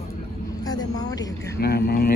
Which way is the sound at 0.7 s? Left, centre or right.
Centre.